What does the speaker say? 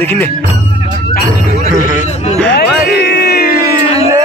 देखिने।